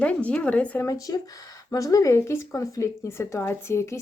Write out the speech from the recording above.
Для дів, рицар мечів, можливі якісь конфліктні ситуації, якісь.